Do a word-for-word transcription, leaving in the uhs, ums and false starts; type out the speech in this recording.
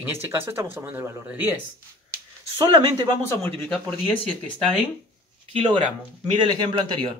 En este caso estamos tomando el valor de diez. Solamente vamos a multiplicar por diez si es que está en kilogramo. Mire el ejemplo anterior.